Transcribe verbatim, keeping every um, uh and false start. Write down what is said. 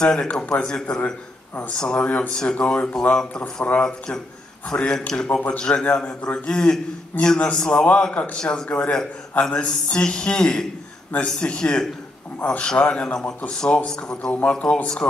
Композиторы Соловьев, Седой, Блантер, Фрадкин, Френкель, Бабаджанян и другие не на слова, как сейчас говорят, а на стихи, на стихи Шанина, Матусовского, Долматовского.